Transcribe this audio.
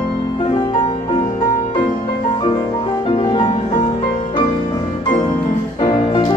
(no speech)